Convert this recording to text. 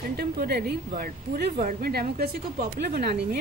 Contemporary world. पूरे world में democracy को पॉपुलर बनाने में।